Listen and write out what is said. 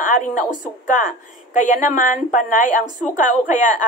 Maaaring nausog ka. Kaya naman, panay ang suka o kaya